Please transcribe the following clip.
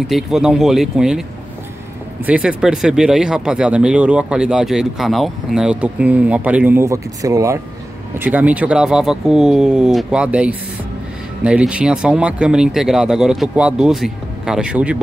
Que vou dar um rolê com ele. Não sei se vocês perceberam aí, rapaziada, melhorou a qualidade aí do canal, né? Eu tô com um aparelho novo aqui de celular. Antigamente eu gravava com o A10, né? Ele tinha só uma câmera integrada, agora eu tô com o A12, cara, show de bola.